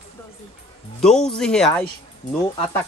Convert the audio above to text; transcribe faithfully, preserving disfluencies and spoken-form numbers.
doze. doze reais no atacado.